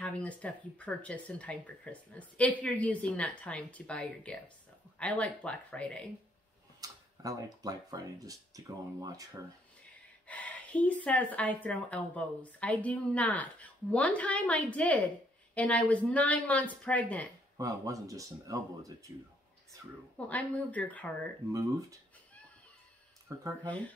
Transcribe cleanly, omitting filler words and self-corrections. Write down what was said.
Having the stuff you purchase in time for Christmas, if you're using that time to buy your gifts. So I like Black Friday. I like Black Friday just to go and watch her. He says I throw elbows. I do not. One time I did, and I was 9 months pregnant. Well, it wasn't just an elbow that you threw. Well, I moved her cart. Moved her cart, honey?